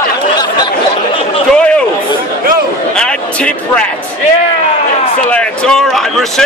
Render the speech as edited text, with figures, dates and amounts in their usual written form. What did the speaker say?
Doyle. No. And Tip Rat. Yeah. Excellent. All right, Rochelle.